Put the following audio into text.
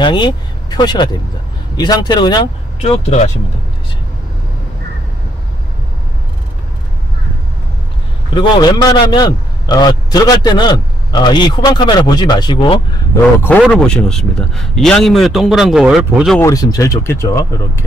방향이 표시가 됩니다. 이 상태로 그냥 쭉 들어가시면 됩니다. 이제. 그리고 웬만하면 들어갈 때는 이 후방 카메라 보지 마시고 거울을 보시면 좋습니다. 이왕이면 동그란 거울, 보조 거울 있으면 제일 좋겠죠. 이렇게.